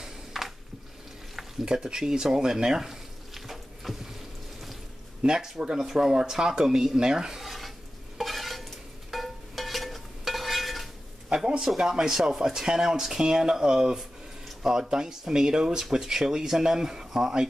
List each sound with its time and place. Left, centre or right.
0.0 s a sound: centre
1.6 s frying: centre
5.2 s speech: centre
7.4 s stir: centre
11.3 s speech: centre